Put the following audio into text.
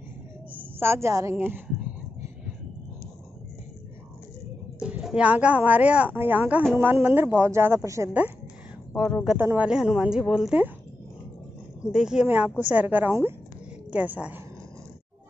साथ जा रही हैं। यहाँ का हमारे यहाँ का हनुमान मंदिर बहुत ज़्यादा प्रसिद्ध है और गतन वाले हनुमान जी बोलते हैं। देखिए मैं आपको सैर कराऊंगी कैसा है।